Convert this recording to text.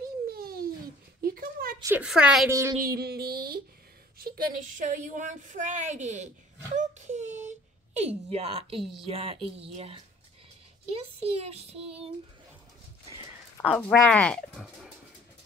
Made. You can watch it Friday, Lily. She's gonna show you on Friday. Okay. Yeah. You'll see her soon. All right.